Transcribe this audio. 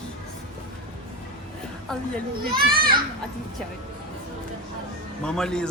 Але я люблю отвечаю. Мама Ліза.